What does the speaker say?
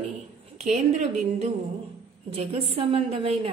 కేంద్ర బిందువు జగత్ సంబంధమైన.